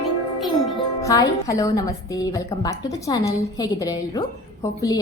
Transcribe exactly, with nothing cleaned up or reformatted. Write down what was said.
ತಿನ್ನಿ. Hi, hello, ನಮಸ್ತೆ, welcome back to the channel. ಹೇಗಿದ್ದಾರೆ ಎಲ್ಲರೂ? ಹೋಪ್ಫುಲಿ.